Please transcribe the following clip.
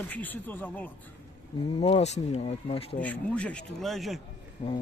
Lepší si to zavolat. No jasný, no, ať máš to. Když můžeš, tohle je, že. No.